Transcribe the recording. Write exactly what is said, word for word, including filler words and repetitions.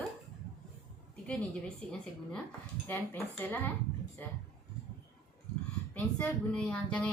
Tiga ni je basic yang saya guna. Dan pensel lah eh, pensel. Pensel guna yang jangan.